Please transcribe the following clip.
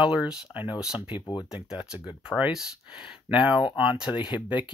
I know some people would think that's a good price. Now onto the Hibiki.